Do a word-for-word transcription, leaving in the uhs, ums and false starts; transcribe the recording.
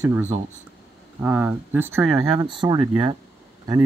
Results. Uh, this tray I haven't sorted yet.